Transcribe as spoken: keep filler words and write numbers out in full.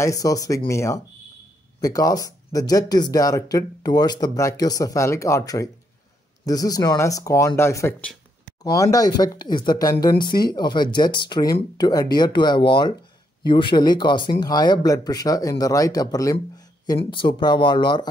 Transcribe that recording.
Isosphygmia because the jet is directed towards the brachiocephalic artery. This is known as Coanda effect. Coanda effect is the tendency of a jet stream to adhere to a wall, usually causing higher blood pressure in the right upper limb in supravalvar.